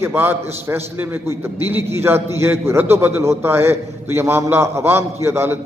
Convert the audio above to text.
के बाद इस फैसले में कोई तब्दीली की जाती है, कोई रद्दबदल होता है, तो यह मामला अवाम की अदालत।